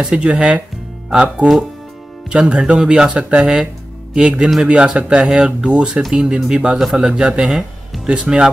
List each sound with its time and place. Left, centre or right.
0.0 s speech: right
7.4 s music: centre
8.1 s speech: centre